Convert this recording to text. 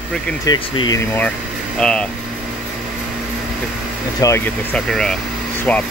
Freaking TXV anymore. Until I get the sucker swapped.